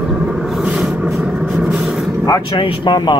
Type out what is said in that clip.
I changed my mind.